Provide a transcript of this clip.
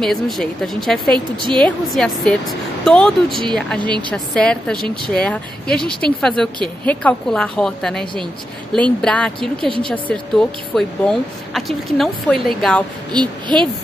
Mesmo jeito. A gente é feito de erros e acertos. Todo dia a gente acerta, a gente erra e a gente tem que fazer o quê? Recalcular a rota, né, gente? Lembrar aquilo que a gente acertou, que foi bom, aquilo que não foi legal e rever.